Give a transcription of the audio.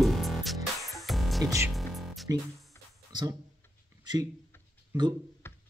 Ich, ni, san, shi, go.